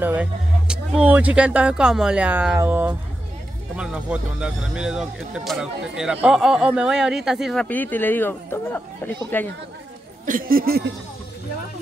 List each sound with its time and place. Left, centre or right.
0.0 s speech: centre
10.2 s speech: right